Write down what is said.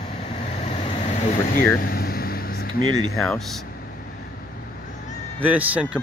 Over here is the community house. This, in